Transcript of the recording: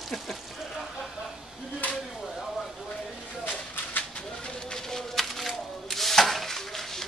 You get it anyway. All right, Dwayne, here you go.